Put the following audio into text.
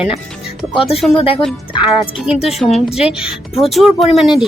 না। তো কত সুন্দর দেখো। আর আজকে কিন্তু সমুদ্রে প্রচুর পরিমাণে।